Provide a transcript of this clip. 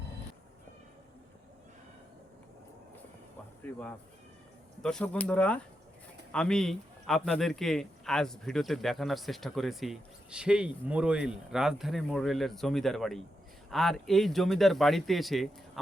বাপরে বাপ। দর্শক বন্ধুরা, আমি আপনাদেরকে আজ ভিডিওতে দেখানোর চেষ্টা করেছি সেই মোরইল, রাজধানী মোরইলের জমিদার বাড়ি। আর এই জমিদার বাড়িতে এসে।